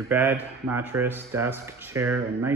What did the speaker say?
Bed, mattress, desk, chair, and